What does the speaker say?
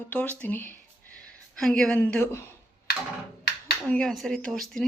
ತೋರಿಸ್ತೀನಿ, ಹಾಗೆ ಒಂದ್ಸರಿ ತೋರಿಸ್ತೀನಿ.